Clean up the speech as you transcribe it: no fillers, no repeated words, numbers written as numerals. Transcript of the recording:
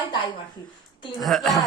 তাই মাখি। Clinic plus.